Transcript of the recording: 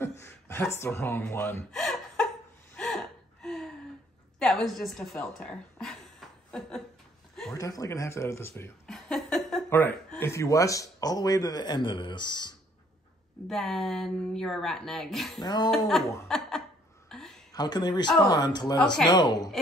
That's the wrong one. That was just a filter. We're definitely gonna have to edit this video. All right, if you watched all the way to the end of this, then you're a rotten egg. No. How can they respond to let us know?